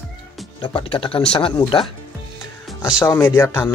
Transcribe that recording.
Dapat dikatakan sangat mudah, asal media tanah.